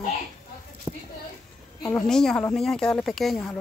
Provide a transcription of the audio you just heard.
A los niños hay que darle pequeños.